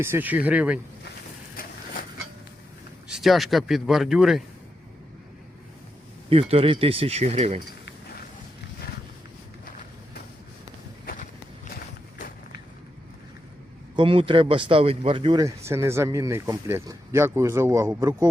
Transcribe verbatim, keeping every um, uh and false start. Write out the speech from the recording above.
Тисячі гривень. Стяжка під бордюри півтори тисячі гривень. Кому треба ставити бордюри, це незамінний комплект. Дякую за увагу. Бруков.